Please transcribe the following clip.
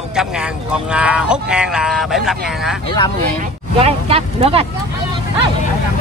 100 ngàn, còn hút ngang là 75 ngàn hả? 75 ngàn. Rồi, chắc được rồi.